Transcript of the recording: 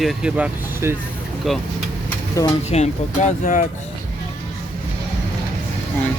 Chyba wszystko, co wam chciałem pokazać.